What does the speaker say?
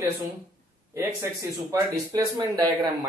લેશું. X axis ઉપર displacement diagram.